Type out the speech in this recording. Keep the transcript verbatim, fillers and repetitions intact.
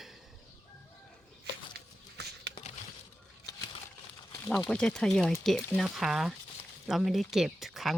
เราก็จะทยอยเก็บนะคะ เราไม่ได้เก็บครั้ง